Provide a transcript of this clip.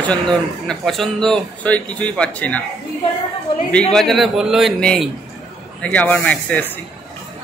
পছন্দ মানে পছন্দসই কিছুই পাচ্ছি না। বিগ বাজারে বললোই নেই, দেখি আবার ম্যাক্সে এসেছি।